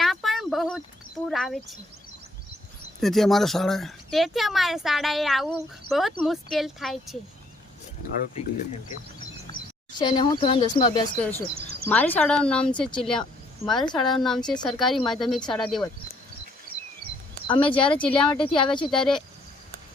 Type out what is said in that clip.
ત્યાં પણ બહુ પૂર આવે છે. તેથી અમારે શાળા તેથી અમારે શાળાએ આવવું બહુ જ મુશ્કેલ થાય છે. છે અને હું ધોરણ 10માં અભ્યાસ કરું છું. મારી શાળાનું નામ છે સરકારી માધ્યમિક શાળા દેવત. અમે જ્યારે ચિલિયાવાટીથી આવ્યા છીએ ત્યારે.